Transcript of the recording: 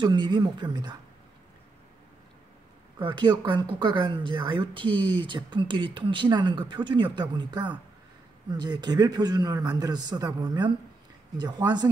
정립이 목표입니다. 그러니까 기업 간, 국가 간 이제 IoT 제품끼리 통신하는 그 표준이 없다 보니까 이제 개별 표준을 만들어서 쓰다 보면 이제 호환성이